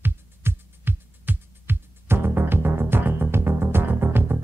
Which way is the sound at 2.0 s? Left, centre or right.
Right.